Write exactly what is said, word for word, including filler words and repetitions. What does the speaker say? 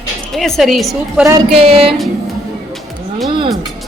கேசரி சூப்பராக இருக்கே. ம்.